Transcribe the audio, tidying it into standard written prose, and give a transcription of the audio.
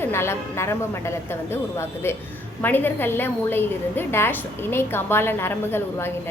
நரம்பு மண்டலத்தை வந்து உருவாக்குது. மனிதர்களில் மூளையிலிருந்து டேஷ் இணை கபால நரம்புகள் உருவாகின்றன.